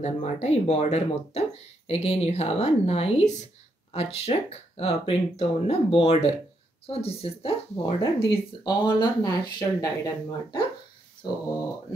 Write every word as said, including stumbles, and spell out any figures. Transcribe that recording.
అనమాట ఈ బార్డర్ మొత్తం. Again you have a nice Ajrakh ప్రింట్తో ఉన్న border. So this is the border. These all are natural dyed అనమాట. So.